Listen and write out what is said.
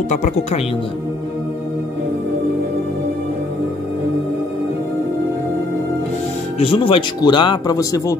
Voltar para a cocaína. Jesus não vai te curar para você voltar.